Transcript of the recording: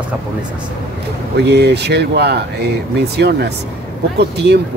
Japonesas. Oye, Xelhua, mencionas poco tiempo.